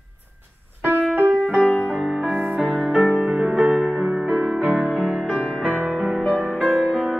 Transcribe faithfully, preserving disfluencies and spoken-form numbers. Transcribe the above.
(no speech)